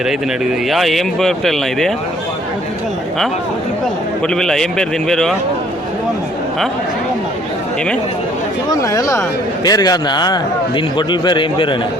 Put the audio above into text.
రైతుని అడిగి యా ఏం పేరు ఇది? పొట్ల పిల్ల. ఏం పేరు దీని పేరు? ఏమి పేరు కాదా దీని పొట్టుల పేరు ఏం పేరు అని?